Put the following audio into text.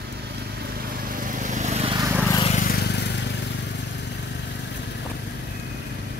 (no speech)